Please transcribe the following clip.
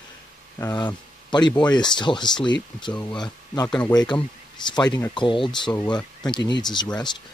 Buddy Boy is still asleep, so not going to wake him. He's fighting a cold, so I think he needs his rest.